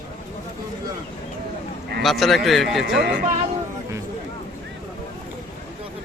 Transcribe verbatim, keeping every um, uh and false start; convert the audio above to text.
বাচ্চারা একটু। হুম।